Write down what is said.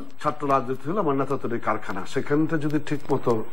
ছাত্র রাজনীতি হলো আমার নেতা তৈরির কারখানা, সেখানটা যদি ঠিক মতো।